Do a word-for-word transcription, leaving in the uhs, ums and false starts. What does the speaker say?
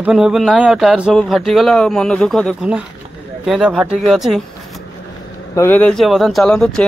ଫେପିନ୍ ନାହିଁ ଆଉ ଟାୟାର ସବୁ ଫାଟିଗଲା। ଆଉ ମନ ଦୁଃଖ ଦେଖୁନା କେମିତିଆ ଫାଟିକି ଅଛି, ଲଗେଇ ଦେଇଛି। ବର୍ତ୍ତମାନ ଚାଲନ୍ତୁ।